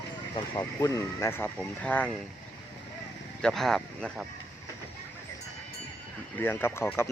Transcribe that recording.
ต้องขอบคุณนะครับผมทาง เจ้าภาพนะครับ เรื่องกับเขาวกับ